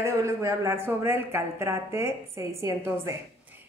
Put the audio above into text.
De hoy les voy a hablar sobre el Caltrate 600D.